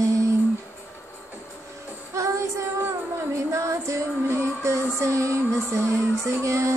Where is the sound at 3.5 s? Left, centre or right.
Right.